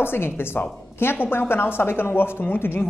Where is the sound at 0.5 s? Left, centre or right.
Left.